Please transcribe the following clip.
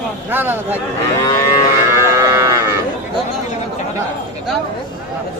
না না।